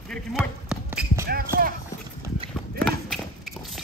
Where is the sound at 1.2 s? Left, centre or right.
Right.